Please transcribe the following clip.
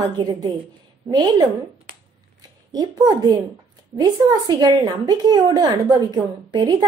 ஆகிறது. மேலும் இப்போது விசுவாசிகள் நம்பிக்கையோடு அனுபவிக்கும் பெரிதான